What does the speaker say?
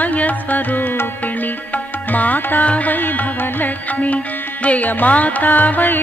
స్వరూపిణి మాతా వైభవలక్ష్మి జయ మాతా.